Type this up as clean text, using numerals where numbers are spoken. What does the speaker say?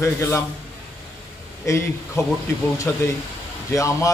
হয়ে গেলাম এই খবরটি পৌঁছাতেই যে আমার।